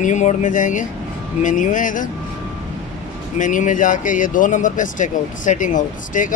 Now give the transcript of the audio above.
Menu mode में जाएंगे, menu है इधर, मेन्यू में जाके ये 2 नंबर पे stake out, setting out, stake।